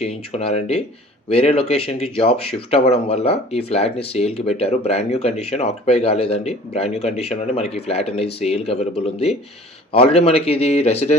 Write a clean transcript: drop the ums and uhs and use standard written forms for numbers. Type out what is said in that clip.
చేయించుకున్నారండి. వేరే లొకేషన్కి job shift అవ్వడం వల్ల ఈ ఫ్లాట్ని సేల్కి పెట్టారు. Brand new condition, occupy కాలేదండి. బ్రాండ్ న్యూ కండిషన్లోనే మనకి ఈ ఫ్లాట్ అనేది సేల్కి అవైలబుల్ ఉంది. ఆల్రెడీ మనకి ఇది రెసిడెన్స్.